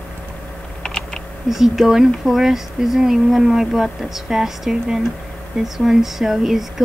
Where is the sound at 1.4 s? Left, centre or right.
Centre.